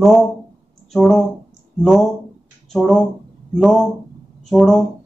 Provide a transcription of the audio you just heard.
लो छोड़ो, लो छोड़ो, लो छोड़ो।